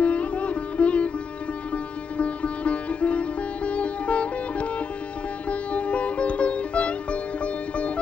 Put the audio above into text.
(no speech)